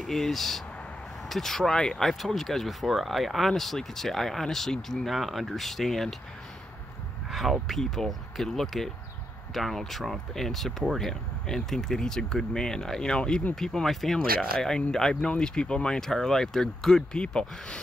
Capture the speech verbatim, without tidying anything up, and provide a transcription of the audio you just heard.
Is to try. I've told you guys before, I honestly could say, I honestly do not understand how people could look at Donald Trump and support him and think that he's a good man. I, you know, even people in my family, I, I, I've known these people my entire life. They're good people.